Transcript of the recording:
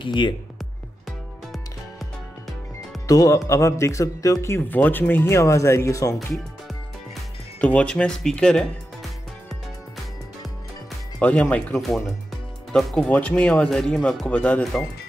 ये। तो अब आप देख सकते हो कि वॉच में ही आवाज़ आ रही है सॉन्ग की। तो वॉच में स्पीकर है और यहाँ माइक्रोफोन है, तो आपको वॉच में ही आवाज़ आ रही है। मैं आपको बता देता हूँ।